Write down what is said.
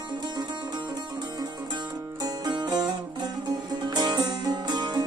(no speech)